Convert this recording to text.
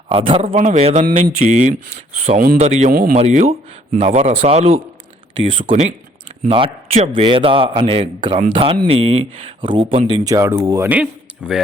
అథర్వణ వేదం నుంచి సౌందర్యము మరియు నవరసాలు తీసుకుని నాట్య వేద అనే గ్రంథాన్ని రూపొందించాడు అని.